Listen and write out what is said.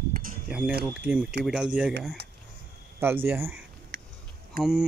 ये हमने रोड के लिए मिट्टी भी डाल दिया है। हम।